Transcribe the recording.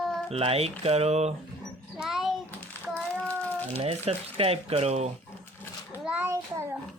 Like કરો. Like કરો. અને સબસ્ક્રાઈબ કરો. લાઈક કરો.